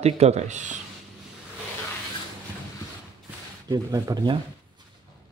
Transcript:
3 guys. Ini lebarnya.